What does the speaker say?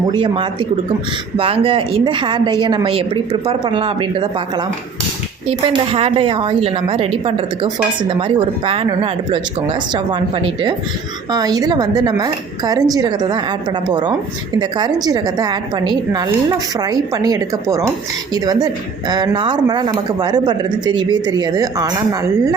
முடியை மாற்றி கொடுக்கும். வாங்க, இந்த ஹேர் டையை நம்ம எப்படி ப்ரிப்பேர் பண்ணலாம் அப்படின்றத பார்க்கலாம். இப்போ இந்த ஹேர் டை ஆயிலை நம்ம ரெடி பண்ணுறதுக்கு ஃபர்ஸ்ட் இந்த மாதிரி ஒரு பேன் ஒன்று அடுப்பில் வச்சுக்கோங்க. ஸ்டவ் ஆன் பண்ணிவிட்டு இதில் வந்து நம்ம கருஞ்சீரகத்தை தான் ஆட் பண்ண போகிறோம். இந்த கருஞ்சீரகத்தை ஆட் பண்ணி நல்லா ஃப்ரை பண்ணி எடுக்க போகிறோம். இது வந்து நார்மலாக நமக்கு வறுபடுறது தெரியவே தெரியாது. ஆனால் நல்லா